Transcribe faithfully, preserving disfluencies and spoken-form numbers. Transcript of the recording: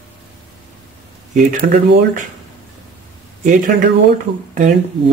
eight hundred volt, eight hundred volt and